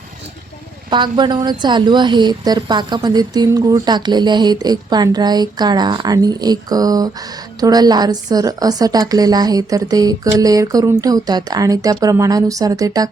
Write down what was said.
पाक बनवणं चालू आहे. तर पाकामध्ये 3 गूळ टाकलेले आहेत, एक पांढरा, एक काळा आणि एक थोडा लालसर असा टाकलेला आहे. तर ते एक लेअर करून ठेवतात आणि त्या प्रमाणानुसार ते टाकतात.